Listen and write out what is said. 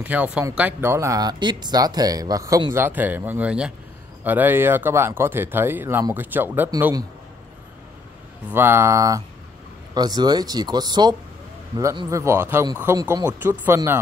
Theo phong cách đó là ít giá thể và không giá thể mọi người nhé. Ở đây các bạn có thể thấy là một cái chậu đất nung và ở dưới chỉ có xốp lẫn với vỏ thông, không có một chút phân nào.